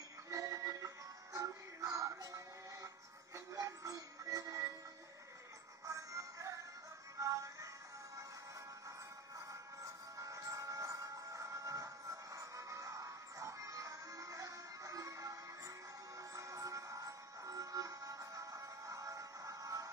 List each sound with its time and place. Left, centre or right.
0.3 s music: right
5.9 s music: right
10.1 s music: right